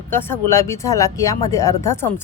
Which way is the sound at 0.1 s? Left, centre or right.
Centre.